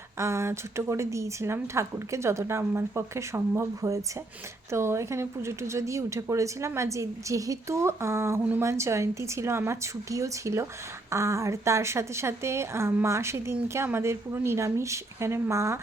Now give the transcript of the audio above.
ছোট্ট করে দিয়েছিলাম ঠাকুরকে, যতটা আমার পক্ষে সম্ভব হয়েছে। তো এখানে পুজো টুজো দিয়ে উঠে পড়েছিলাম। আর যেহেতু হনুমান জয়ন্তী ছিল, আমার ছুটিও ছিল, আর তার সাথে সাথে মা সেদিনকে আমাদের পুরো নিরামিষ, এখানে মা।